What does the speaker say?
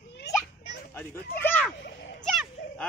Allez, good.